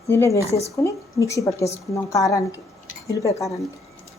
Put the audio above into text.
ఇందులో వేసేసుకుని మిక్సీ పట్టేసుకుందాం కారానికి, ఉల్లిపాయ కారానికి.